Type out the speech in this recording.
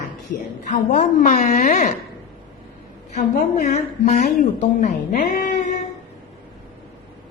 เขียนคำว่าม้า คำว่าม้า ม้าอยู่ตรงไหนนะ?